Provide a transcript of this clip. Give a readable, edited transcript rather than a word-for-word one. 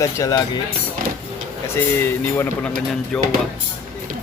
Siya lagi. Kasi iniwan na po ng kanyang jowa.